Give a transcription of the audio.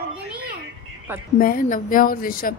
मैं, नव्या और ऋषभ।